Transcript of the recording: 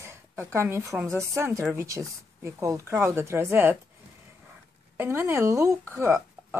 coming from the center, which is we call crowded rosette. And when I look